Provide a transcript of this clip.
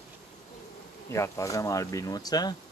Iată, avem albinuțe.